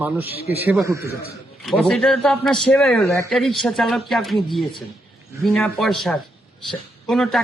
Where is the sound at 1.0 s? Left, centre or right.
Left.